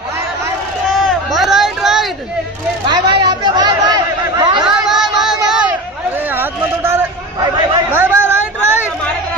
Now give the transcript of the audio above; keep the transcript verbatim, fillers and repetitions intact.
Bye right right. Bye bye यहाँ पे bye bye bye bye bye bye. अरे हाथ मत उठा रे। Bye bye right right.